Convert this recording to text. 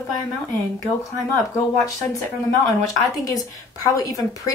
By a mountain, go climb up, go watch sunset from the mountain, which I think is probably even prettier.